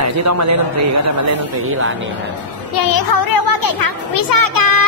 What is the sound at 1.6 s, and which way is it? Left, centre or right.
Speech, right.